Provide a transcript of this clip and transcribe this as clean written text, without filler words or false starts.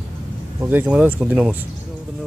Ok, camaradas, continuamos.